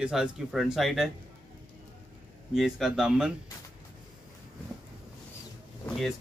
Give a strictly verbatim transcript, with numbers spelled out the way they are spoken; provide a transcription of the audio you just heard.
के साथ इसकी फ्रंट साइड है, ये इसका दामन, ये।